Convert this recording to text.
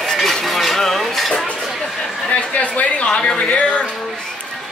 Get you one of those. Next guest waiting, I'll have you over here.